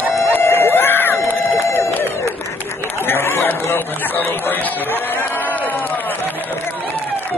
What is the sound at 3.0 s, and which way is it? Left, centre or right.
Chatter, left.